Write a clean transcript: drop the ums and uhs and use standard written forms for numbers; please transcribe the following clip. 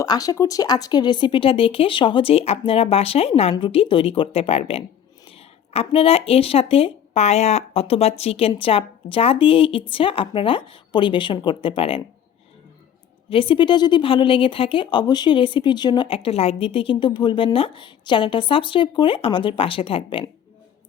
আশা করছি আজকের রেসিপিটা দেখে সহজেই আপনারা বাসায় নান রুটি তৈরি করতে পারবেন। আপনারা এর সাথে পায়া অথবা চিকেন চাপ যা দিয়েই ইচ্ছা আপনারা পরিবেশন করতে পারেন। রেসিপিটা যদি ভালো লেগে থাকে অবশ্যই রেসিপির জন্য একটা লাইক দিতে কিন্তু ভুলবেন না। চ্যানেলটা সাবস্ক্রাইব করে আমাদের পাশে থাকবেন।